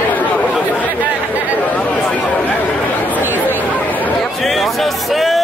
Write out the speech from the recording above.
Jesus.